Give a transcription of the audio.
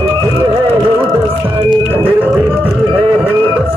दिल है हिंदुस्तानी, फिर भी दिल है।